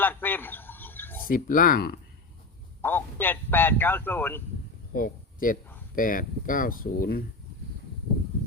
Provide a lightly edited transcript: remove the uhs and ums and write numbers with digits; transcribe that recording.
หลักสิบ 10ล่าง 67890 67890